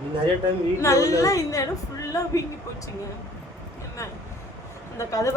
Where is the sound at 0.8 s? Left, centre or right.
Left.